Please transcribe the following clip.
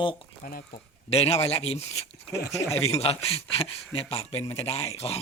ก พระนาคปก เดินเข้าไปแล้วพิมพ์ ไอพิมพ์เขาเนี่ยปากเป็นมันจะได้ของ